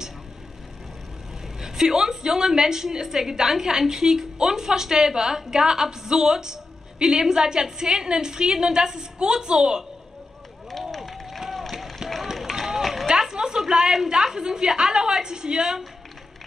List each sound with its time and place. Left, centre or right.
1.6 s a woman's voice: centre
10.7 s run: centre
11.0 s a sound: centre
12.4 s run: centre
13.2 s a woman's voice: centre